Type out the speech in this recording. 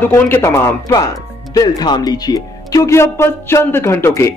पादुकोण के तमाम फैंस दिल थाम लीजिए, क्योंकि अब बस चंद घंटों के